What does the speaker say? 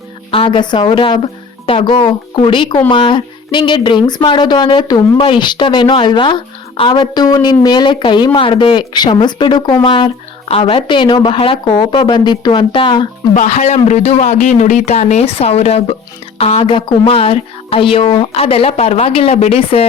ಆಗ ಸೌರಭ್, ತಗೋ ಕುಡಿ ಕುಮಾರ್, ನಿಂಗೆ ಡ್ರಿಂಕ್ಸ್ ಮಾಡೋದು ಅಂದ್ರೆ ತುಂಬಾ ಇಷ್ಟವೇನೋ ಅಲ್ವಾ? ಆವತ್ತು ನಿನ್ ಮೇಲೆ ಕೈ ಮಾಡ್ದೆ, ಕ್ಷಮಿಸ್ಬಿಡು ಕುಮಾರ್, ಅವತ್ತೇನೋ ಬಹಳ ಕೋಪ ಬಂದಿತ್ತು ಅಂತ ಬಹಳ ಮೃದುವಾಗಿ ನುಡಿತಾನೆ ಸೌರಭ್. ಆಗ ಕುಮಾರ್, ಅಯ್ಯೋ ಅದೆಲ್ಲ ಪರವಾಗಿಲ್ಲ ಬಿಡಿ ಸರ್.